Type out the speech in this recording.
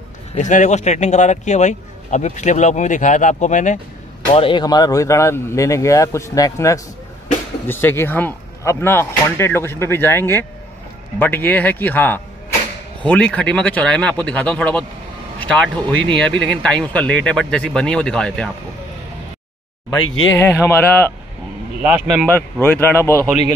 इसने देखो स्ट्रेटनिंग करा रखी है भाई, अभी पिछले ब्लॉग में भी दिखाया था आपको मैंने। और एक हमारा रोहित राणा लेने गया है कुछ स्नैक्स स्नैक्स, जिससे कि हम अपना हॉन्टेड लोकेशन पे भी जाएंगे। बट ये है कि हाँ, होली खटीमा के चौराहे में आपको दिखाता हूँ, थोड़ा बहुत स्टार्ट हुई नहीं है अभी, लेकिन टाइम उसका लेट है, बट जैसी बनी है वो दिखा देते हैं आपको। भाई ये है हमारा लास्ट मेंबर रोहित राणा होली के।